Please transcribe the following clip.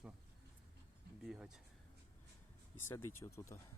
Бігать. І сидить отут.